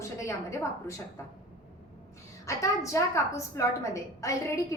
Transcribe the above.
औषधं यामध्ये वापरू शकता. आता ज्या कापूस प्लॉटमध्ये ऑलरेडी